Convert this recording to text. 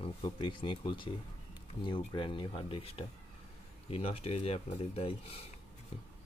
আমি খুব রিস্ক নিয়ে খুলছি brand new hard ডিস্কটা, যদি নষ্ট হয়ে যায় আপনাদের দায়।